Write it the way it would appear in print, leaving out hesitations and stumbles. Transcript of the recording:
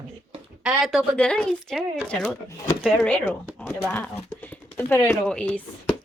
Ah, ito pa guys. Charot. Ferrero. O, diba? O. Itong Ferrero is